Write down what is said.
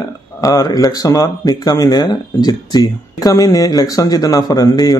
Ar election-ot Nick Cummins-e jitti. Nick Cummins-e election jidana porendi